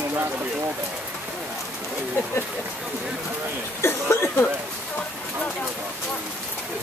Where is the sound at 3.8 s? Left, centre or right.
Left.